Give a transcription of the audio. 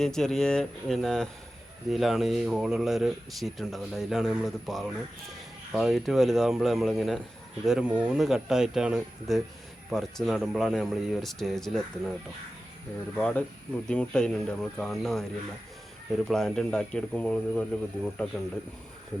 ചെറിയ പിന്നെ ഇതിലാണ് ഈ ഹോളുള്ള ഒരു ഷീറ്റ് ഉണ്ടാവില്ല, അതിലാണ് നമ്മളിത് പാവണത്. പാവിട്ട് വലുതാകുമ്പോൾ നമ്മളിങ്ങനെ ഇതൊരു 3 ഘട്ടമായിട്ടാണ് ഇത് പറിച്ച് നടുമ്പോഴാണ് നമ്മൾ ഈ ഒരു സ്റ്റേജിൽ എത്തുന്നത് കേട്ടോ. ഒരുപാട് ബുദ്ധിമുട്ട് അതിനുണ്ട്, നമ്മൾ കാണുന്ന മാതിരിയല്ല. ഒരു പ്ലാന്റ് ഉണ്ടാക്കിയെടുക്കുമ്പോൾ കുറച്ച് ബുദ്ധിമുട്ടൊക്കെ ഉണ്ട്.